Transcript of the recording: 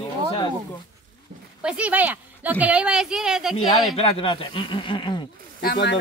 O sea, pues sí, vaya. Lo que yo iba a decir es de que... Mira, espérate, espérate. Y cuando